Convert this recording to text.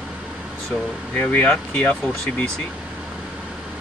So here we are, Kia 4CBC.